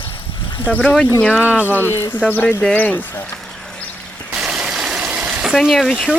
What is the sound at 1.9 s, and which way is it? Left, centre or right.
Speech, left.